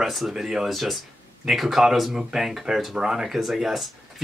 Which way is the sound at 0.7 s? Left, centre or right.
Centre.